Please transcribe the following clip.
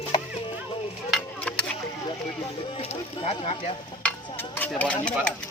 ครับ ครับ เดี๋ยว เสียบอลอันนี้ปะ